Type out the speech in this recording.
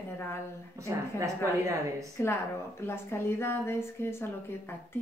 General, O sea, las cualidades. Claro, las calidades, que es a lo que a ti.